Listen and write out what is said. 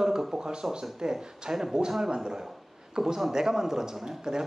극복할 수 없을 때 자연의 모상을 만들어요. 그 모상은 내가 만들었잖아요. 그러니까 내가.